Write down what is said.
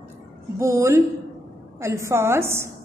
बोल, अल्फाज।